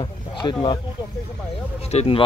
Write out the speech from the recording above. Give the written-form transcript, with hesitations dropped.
Steht ein